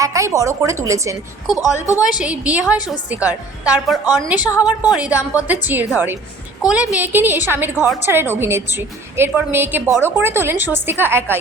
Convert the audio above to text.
একাই বড় করে তুলেছেন। খুব অল্প বয়সেই বিয়ে হয় স্বস্তিকার। তারপর অন্বেষা হওয়ার পরই দাম্পত্যের চিড় ধরে। কোলে মেয়েকে নিয়ে স্বামীর ঘর ছাড়েন অভিনেত্রী। এরপর মেয়েকে বড় করে তোলেন স্বস্তিকা একাই।